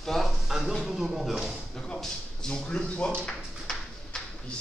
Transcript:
Par un ordre de grandeur, d'accord? Donc le poids,